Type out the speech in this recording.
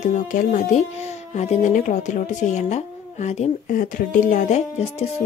നോക്കിയാൽ മതി. ആദ്യം തന്നെ ക്ലോത്തിലോട്ട് ചെയ്യണ്ട. ആദ്യം ത്രെഡില്ലാതെ ജസ്റ്റ്.